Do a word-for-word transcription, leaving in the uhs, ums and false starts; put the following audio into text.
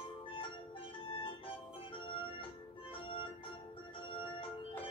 (no speech)